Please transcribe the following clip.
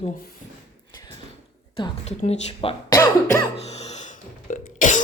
Так, тут не чіпай.